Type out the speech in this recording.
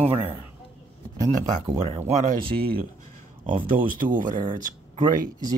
Over there, in the back over there, what I see of those two over there, it's crazy.